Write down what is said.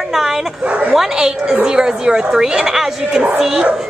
918003, and as you can see,